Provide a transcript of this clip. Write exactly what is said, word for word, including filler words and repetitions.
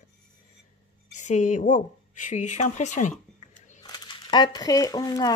C'est... Wow, je suis, je suis impressionnée. Après, on a